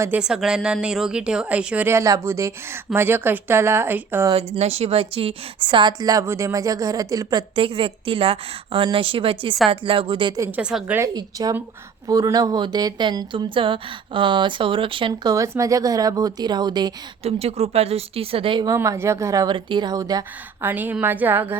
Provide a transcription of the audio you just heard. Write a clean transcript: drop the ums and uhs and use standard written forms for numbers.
मध्ये सगळ्यांना निरोगी ठेव, ऐश्वर्य लाभू दे, माझ्या कष्टाला नशिबाची साथ लाभू दे, माझ्या घरातील प्रत्येक व्यक्तीला नशिबाची साथ लागू दे, त्यांच्या सगळ्या इच्छा पूर्ण होऊ दे, तुमचं संरक्षण कवच माझ्या घराभोवती राहू दे, तुमची कृपादृष्टी सदैव माझ्या घरावरती राहू द्या आणि माझ्या.